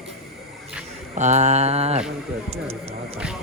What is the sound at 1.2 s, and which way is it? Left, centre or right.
Speech, right.